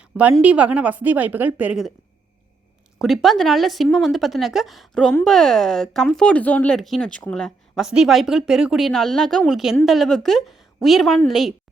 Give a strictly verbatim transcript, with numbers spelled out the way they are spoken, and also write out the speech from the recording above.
வண்டி வாகன வசதி வாய்ப்புகள் பெருகுது. குறிப்பாக அந்த நாளில் சிம்மம் வந்து பார்த்தீங்கன்னாக்கா ரொம்ப கம்ஃபர்ட் ஜோனில் இருக்கீன்னு வச்சுக்கோங்களேன். வசதி வாய்ப்புகள் பெருகக்கூடிய நாள்னாக்கா உங்களுக்கு எந்த அளவுக்கு உயர்வான நிலை.